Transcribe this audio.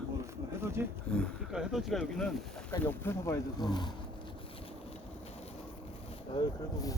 해돋이? 그러니까 해돋이가 여기는 약간 옆에서 봐야 돼서. 그래도 뭐.